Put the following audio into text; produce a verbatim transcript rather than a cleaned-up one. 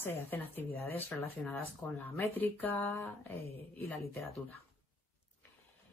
Se hacen actividades relacionadas con la métrica eh, y la literatura.